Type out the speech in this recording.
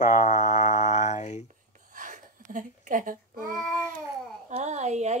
バイ。はい。